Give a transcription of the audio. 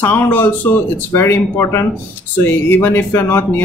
Sound also, it's very important. So even if you're not near